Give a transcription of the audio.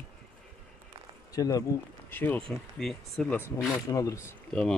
Celal bu şey olsun, bir sırlasın, ondan sonra alırız. Tamam.